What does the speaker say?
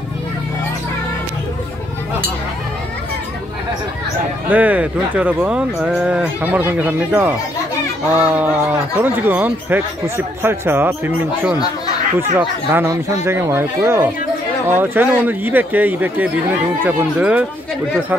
네, 동역자 여러분, 강만호 선교사입니다. 저는 지금 198차 빈민촌 도시락 나눔 현장에 와 있고요. 저희는 오늘 200개 믿음의 동역자분들, 우리 또